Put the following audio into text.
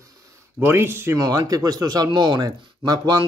Buonissimo anche questo salmone, ma quando